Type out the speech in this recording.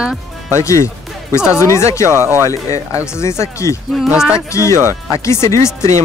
Olha aqui. Os Estados Unidos aqui, ó. Olha, os Estados Unidos aqui. Nós tá aqui, ó. Aqui seria o extremo.